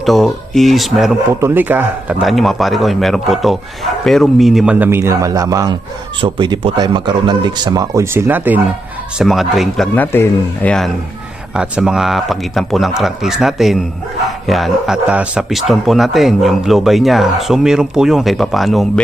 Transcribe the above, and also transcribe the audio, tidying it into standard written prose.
Ito is meron po itong leak ha. Tandaan nyo mga pare ko, meron po to. Pero minimal na minimal lamang. So pwede po tayo magkaroon ng leak sa mga oil seal natin, sa mga drain plug natin, ayan. At sa mga pagitan po ng crankcase natin. Ayan. At sa piston po natin, yung blow by niya. So meron po yun kahit papaano.